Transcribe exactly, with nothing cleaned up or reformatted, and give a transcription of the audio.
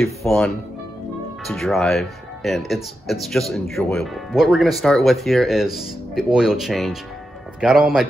Fun to drive, and it's, it's just enjoyable. What we're gonna start with here is the oil change. I've got all my